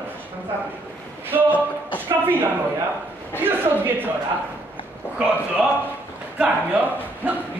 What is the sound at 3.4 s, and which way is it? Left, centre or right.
Speech, right.